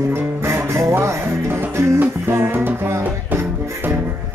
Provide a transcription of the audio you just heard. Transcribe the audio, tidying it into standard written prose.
Don't know why I keep on crying.